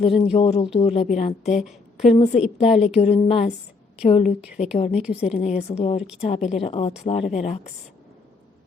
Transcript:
Yoğrulduğu labirentte kırmızı iplerle görünmez, körlük ve görmek üzerine yazılıyor kitabeleri ağıtlar ve raks.